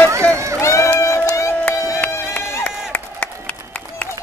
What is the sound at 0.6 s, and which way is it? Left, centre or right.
Run, left.